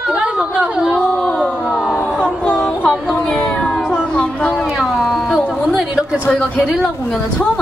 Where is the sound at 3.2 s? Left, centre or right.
Centre.